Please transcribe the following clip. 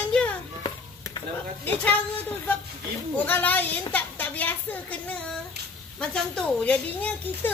Je. Dia cara tu sebab orang lain tak biasa kena macam tu. Jadinya kita.